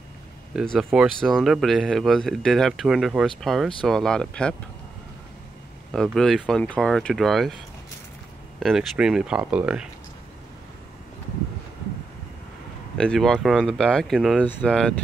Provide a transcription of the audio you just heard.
It is a 4-cylinder, but it did have 200 horsepower, so a lot of pep. A really fun car to drive and extremely popular. As you walk around the back, you notice that